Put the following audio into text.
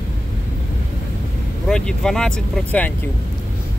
Вроді 12%.